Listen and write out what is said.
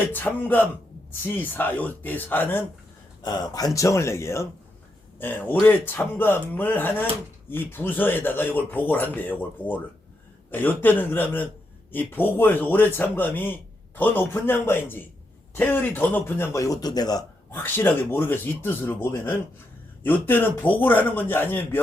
참감 지사, 요때 사는 관청을 얘기해요. 예, 올해 참감을 하는 이 부서에다가 이걸 보고를 한대요. 이걸 보고를. 그러니까 요때는 그러면 이 보고에서 올해 참감이 더 높은 양반인지 태을이 더 높은 양반, 이것도 내가 확실하게 모르겠어. 이 뜻으로 보면은 요때는 보고를 하는 건지 아니면.